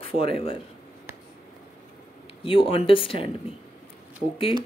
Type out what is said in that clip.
Forever. You understand me? Okay.